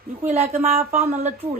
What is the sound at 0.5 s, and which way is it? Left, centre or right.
Speech, right.